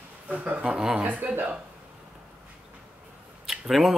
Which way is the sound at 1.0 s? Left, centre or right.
Right.